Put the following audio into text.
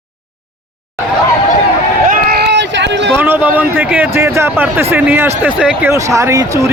গণভবন থেকে যে যা পারতেছে নিয়ে আসতেছে, কেউ শাড়ি চুড়ি।